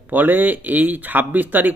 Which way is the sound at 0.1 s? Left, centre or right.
Right.